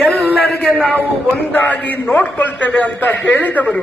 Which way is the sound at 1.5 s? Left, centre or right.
Left.